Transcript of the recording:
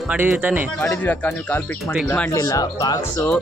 ಮಾಡಿದೀವಿ ತಾನೆ? ಮಾಡಿದ್ವಿ ಅಕ್ಕ, ನೀವು ಕಾಲ್ ಪಿಕ್ ಪಿಕ್ ಮಾಡಲಿಲ್ಲ. ಬಾಕ್ಸು.